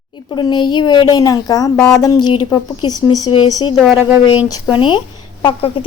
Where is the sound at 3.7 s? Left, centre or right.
Centre.